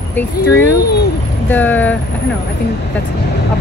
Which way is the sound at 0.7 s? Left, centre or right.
Left.